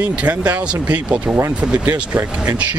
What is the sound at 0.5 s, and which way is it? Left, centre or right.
Speech, right.